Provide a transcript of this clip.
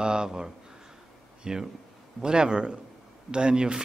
Or you whatever, then you